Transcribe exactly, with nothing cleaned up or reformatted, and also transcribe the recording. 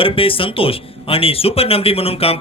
बर्पे संतोष आणि सुपर नंबरी म्हणून काम.